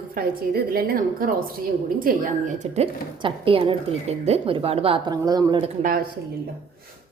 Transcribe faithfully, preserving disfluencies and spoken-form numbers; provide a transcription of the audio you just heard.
Fry ചെയ്ത് ഇതിൽ തന്നെ നമുക്ക് റോസ്റ്റ് ചെയ്യും കൂടിയും ചെയ്യാമെന്ന് വെച്ചിട്ട് ചട്ടിയാണ് എടുത്തിരിക്കുന്നത്. ഒരുപാട് പാത്രങ്ങൾ നമ്മൾ എടുക്കേണ്ട ആവശ്യമില്ലല്ലോ.